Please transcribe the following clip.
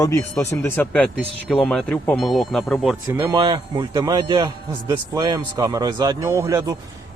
Пробіг 175 тисяч кілометрів, помилок на приборці немає. Мультимедіа з дисплеєм, з камерою заднього огляду.